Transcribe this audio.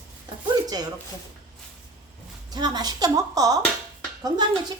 뿌리째 이렇게. 제가 맛있게 먹고 건강해질.